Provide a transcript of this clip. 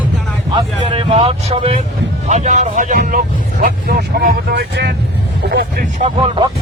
আজকের এই মহোৎসবে হাজার হাজার লোক ভক্ত সমাবেত হয়েছেন। উপস্থিত সকল ভক্ত।